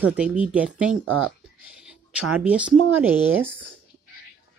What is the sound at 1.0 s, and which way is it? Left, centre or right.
Speech, right.